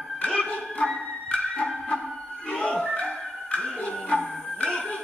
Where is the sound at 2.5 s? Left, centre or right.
Left.